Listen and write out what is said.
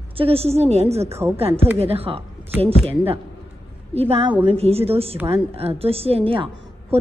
这个新鲜莲子口感特别的好，甜甜的。一般我们平时都喜欢做馅料，或。